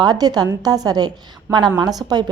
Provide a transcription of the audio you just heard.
బాధ్యత అంతా సరే మన మనసుపై.